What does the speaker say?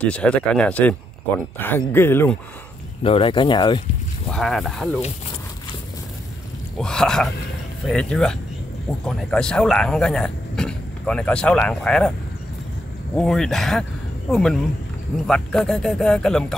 Chia sẻ cho cả nhà xem. Còn đã ghê luôn. Rồi đây cả nhà ơi. Wow, đã luôn. Wow, phê chưa? Ui, con này cỡ 6 lạng cả nhà. Con này cỡ 6 lạng khỏe đó. Ui đã. Ui, mình vạch cái lùm.